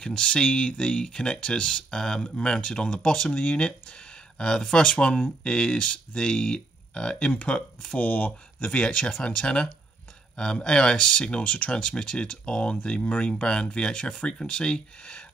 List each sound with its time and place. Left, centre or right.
0.0 s speech: left
4.4 s speech: centre
8.0 s speech: left
8.5 s speech: left
10.3 s speech: left
11.4 s speech: left
11.7 s speech: left